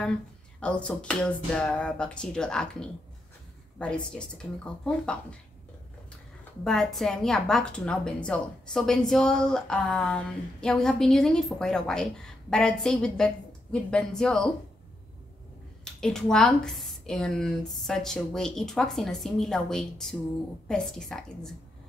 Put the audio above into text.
Also kills the bacterial acne, but it's just a chemical compound. But yeah, back to now Benzol. So Benzol, yeah, we have been using it for quite a while, but I'd say with Benzol, it works in such a way, it works in a similar way to pesticides.